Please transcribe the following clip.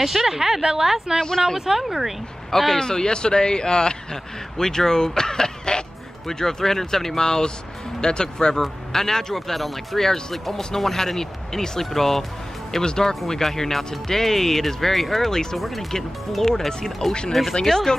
I should have had that last night when I was hungry. Okay, so yesterday we drove 370 miles. That took forever. I now drove that on like 3 hours of sleep. Almost no one had any sleep at all. It was dark when we got here. Now today it is very early, so we're going to get in Florida, see the ocean and everything. It's still